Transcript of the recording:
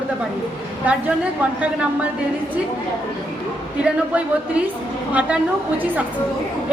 করতে পারি। তার জন্যে কন্ট্যাক্ট নাম্বার দিয়ে দিচ্ছি, 9332582580।